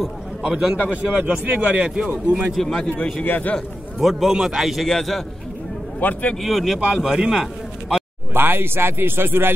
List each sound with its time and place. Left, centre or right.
0.4 s a man's voice: centre; by 1.6 s right
1.7 s a man's voice: centre
2.0 s speech: right
2.5 s a man's voice: centre
2.8 s a man's voice: centre
3.3 s a man's voice: left
4.0 s a man's voice: centre
4.8 s a man's voice: centre
5.9 s a man's voice: left
6.3 s a man's voice: centre
6.8 s a man's voice: centre
8.3 s speech: right